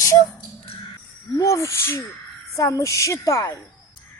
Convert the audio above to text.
Мовчи, саме считаю.